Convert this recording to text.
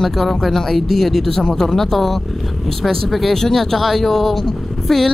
Nagkaroon kayo ng idea dito sa motor na to, yung specification niya, tsaka yung feel.